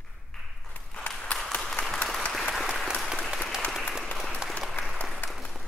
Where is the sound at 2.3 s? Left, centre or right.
Centre.